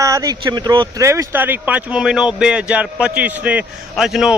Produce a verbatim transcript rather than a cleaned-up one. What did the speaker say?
તારીખ છે મિત્રો ત્રેવીસ તારીખ પાંચમો મહિનો બે હજાર પચીસને આજનો.